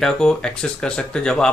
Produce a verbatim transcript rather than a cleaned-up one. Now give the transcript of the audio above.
को एक्सेस कर सकते हो जब आप।